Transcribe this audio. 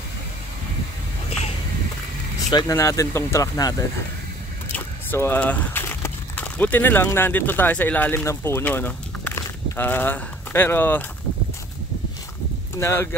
Okay. Start na natin tong truck natin. So, buti na lang nandito tayo sa ilalim ng puno, no? Pero nag